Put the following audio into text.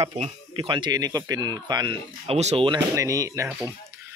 ครับผมพี่ควานเจนี่ก็เป็นควานอาวุโสนะครับในนี้นะครับผม